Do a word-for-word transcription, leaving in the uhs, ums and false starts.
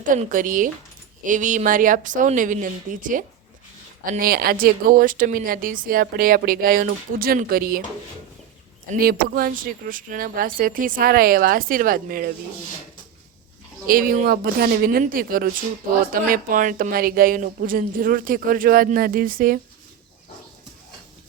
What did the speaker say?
જતન કરીએ એવી મારી આપ સૌને વિનંતી છે. અને આજે ગૌ અષ્ટમીના દિવસે આપણે આપણી ગાયોનું પૂજન કરીએ અને ભગવાન શ્રી કૃષ્ણ પાસેથી સારા એવા આશીર્વાદ મેળવીએ એવી હું આ બધાને વિનંતી કરું છું. તો તમે પણ તમારી ગાયોનું પૂજન જરૂરથી કરજો આજના દિવસે.